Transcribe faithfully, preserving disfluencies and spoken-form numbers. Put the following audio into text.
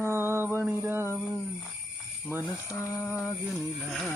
ആവണിരാവ് മനസ്സാകെ Nila.